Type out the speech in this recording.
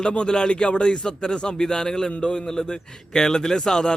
മുതലാളിക്ക് അവിടെ ഈ അത്തരം സംവിധാനങ്ങൾ ഉണ്ടോ എന്നുള്ളത് കേരളത്തിലെ സാധാരണ.